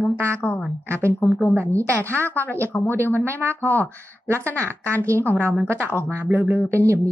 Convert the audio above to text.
วงตาก่อนเป็นกลมๆแบบนี้ แต่ถ้าความละเอียดของโมเดลมันไม่มากพอ ลักษณะการ paint ของเรามันก็จะออกมาเบลอๆเป็นเหลี่ยม